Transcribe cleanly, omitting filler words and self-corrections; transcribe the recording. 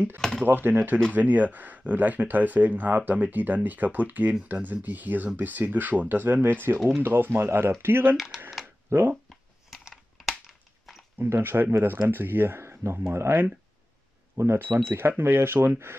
Die braucht ihr natürlich, wenn ihr Leichtmetallfelgen habt, damit die dann nicht kaputt gehen, dann sind die hier so ein bisschen geschont. Das werden wir jetzt hier oben drauf mal adaptieren. So. Und dann schalten wir das Ganze hier nochmal ein. 120 hatten wir ja schon.